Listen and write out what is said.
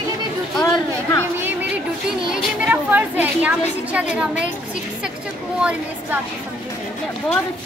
और हाँ, ये मेरी ड्यूटी नहीं है, ये मेरा फ़र्ज़ है यहाँ पे शिक्षा देना। मैं एक शिक्षक हूँ और मैं इस बात को समझूँ। बहुत।